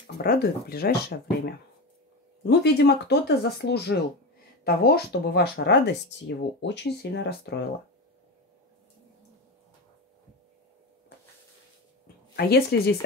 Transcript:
Обрадует в ближайшее время. Ну, видимо, кто-то заслужил того, чтобы ваша радость его очень сильно расстроила. А если здесь